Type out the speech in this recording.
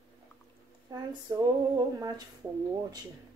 Thanks so much for watching.